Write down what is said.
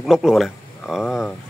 Nút luôn nè. Đó.